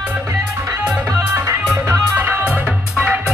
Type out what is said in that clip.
(no speech)